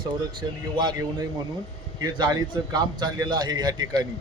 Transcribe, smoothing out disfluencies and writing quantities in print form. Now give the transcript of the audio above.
संरक्षण, हे वाघ येऊ नये म्हणून हे जाळीचं काम चाललेलं आहे ह्या ठिकाणी.